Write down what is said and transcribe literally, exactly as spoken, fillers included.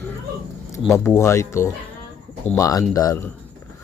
Mabuhay to, umaandar.